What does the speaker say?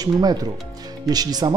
metrów. Jeśli samolot